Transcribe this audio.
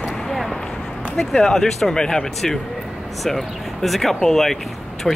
Yeah. I think the other store might have it too. So there's a couple like toy